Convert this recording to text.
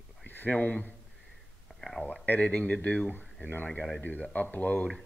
I film, I got all the editing to do, and then I got to do the upload.